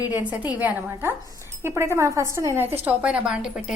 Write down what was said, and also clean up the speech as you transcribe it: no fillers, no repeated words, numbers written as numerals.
Ingredients అయితే ఇవే అనమాట. ఇప్పుడైతే మనం ఫస్ట్ నేనైతే స్టవ్ పైన బాండి పెట్టేసి.